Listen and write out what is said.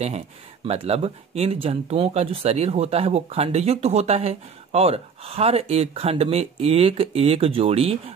हैं। मतलब इन जंतुओं का जो शरीर होता है वो खंडयुक्त होता है और हर एक खंड में एक एक जोड़ी